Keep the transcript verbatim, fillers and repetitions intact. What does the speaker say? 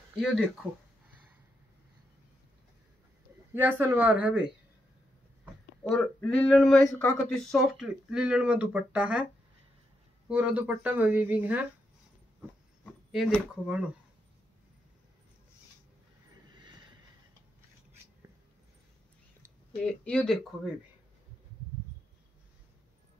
ये देखो, यह सलवार है बे, और लीलन में इसका कति सॉफ्ट लीलन में दुपट्टा है, पूरा दुपट्टा में वीविंग है। ये देखो बानो, ये ये देखो बेबी।